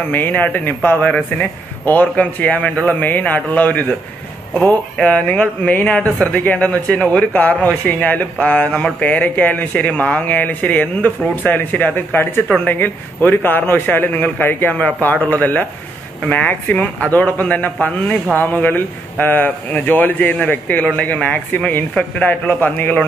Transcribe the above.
മെയിനായിട്ട് നിപ്പ വൈറസിനെ ഓവർകം ചെയ്യാൻ വേണ്ടിയുള്ള മെയിൻ ആയിട്ടുള്ള ഒരിത്. അപ്പോൾ നിങ്ങൾ മെയിനായിട്ട് ശ്രദ്ധിക്കേണ്ടതെന്ന് വെച്ച് കഴിഞ്ഞാൽ ഒരു കാരണവശാൽ കഴിഞ്ഞാലും നമ്മൾ പേരയ്ക്കായാലും ശരി, മാങ്ങയായാലും ശരി, എന്ത് ഫ്രൂട്ട്സ് ആയാലും ശരി, അത് കടിച്ചിട്ടുണ്ടെങ്കിൽ ഒരു കാരണവശാലും നിങ്ങൾ കഴിക്കാൻ പാടുള്ളതല്ല മാക്സിമം. അതോടൊപ്പം തന്നെ പന്നി ഫാമുകളിൽ ജോലി ചെയ്യുന്ന വ്യക്തികളുണ്ടെങ്കിൽ മാക്സിമം ഇൻഫെക്റ്റഡ് ആയിട്ടുള്ള പന്നികളുണ്ടെങ്കിൽ.